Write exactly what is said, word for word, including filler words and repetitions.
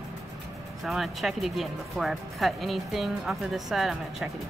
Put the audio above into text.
So I wanna check it again before I cut anything off of this side. I'm gonna check it again.